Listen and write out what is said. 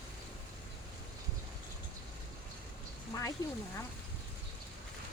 ไม้หิวน้ำ